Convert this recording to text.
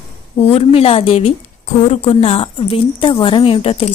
ఊర్మిళాదేవి కోరుకున్న వింత వరం ఏమిటో తెలుసా?